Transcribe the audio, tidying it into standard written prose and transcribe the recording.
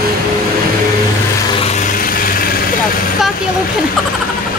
The fuck you looking at?